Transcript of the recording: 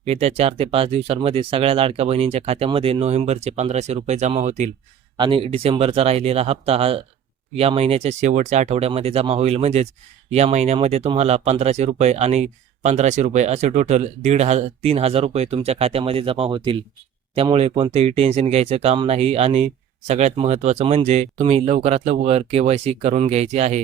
येत्या 4 ते 5 दिवसांमध्ये सगळ्या लाडक्या बहिणींच्या खात्यामध्ये नोव्हेंबरचे 1500 रुपये जमा होतील आणि डिसेंबरचा राहिलेला हप्ता हा या महिन्याच्या शेवटच्या आठवड्यामध्ये जमा होईल. म्हणजेच या महिन्यामध्ये तुम्हाला 1500 रुपये आणि 1500 रुपये असे टोटल 3000 रुपये तुमच्या खात्यामध्ये जमा होतील. त्यामुळे कोणतेही टेन्शन घ्यायचं काम नाही आणि सगळ्यात महत्त्वाचं म्हणजे तुम्ही लवकरात लवकर KYC करून घ्यायची आहे.